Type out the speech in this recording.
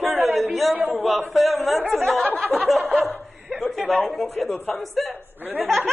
Que je vais bien pouvoir faire maintenant? Donc il va rencontrer d'autres hamsters. Il va dire, mais